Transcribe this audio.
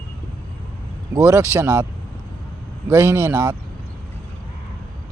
Gorakshnath, Gahininath.